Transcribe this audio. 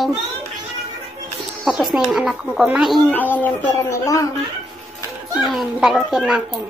Tapos na yung anak kong kumain. Ayan yung pera nila. Ayan, balutin natin.